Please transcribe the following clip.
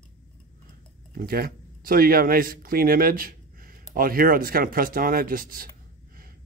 Okay, so you have a nice clean image. Out here, I'll just kind of press down it, just.